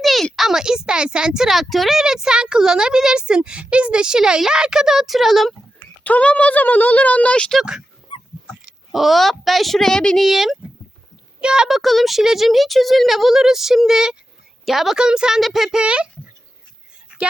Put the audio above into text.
Değil ama istersen traktörü evet sen kullanabilirsin. Biz de Şila ile arkada oturalım. Tamam o zaman olur, anlaştık. Hop ben şuraya bineyim. Gel bakalım Şilacığım, hiç üzülme, buluruz şimdi. Gel bakalım sen de Pepe. Gel.